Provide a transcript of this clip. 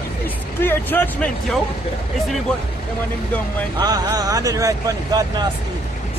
It's clear judgment, yo. You see me, but them on them dumb man. I did right funny. God not sleep.